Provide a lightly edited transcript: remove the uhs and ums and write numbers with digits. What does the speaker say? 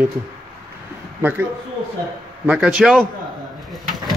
Нету. Накачал? Да, накачал.